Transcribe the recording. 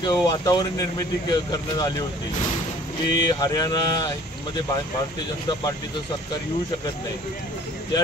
वातावरण निर्मिती करण्यात आली होती की हरियाणामध्ये भारतीय जनता पार्टीचं सरकार येऊ शकत नाही. त्या.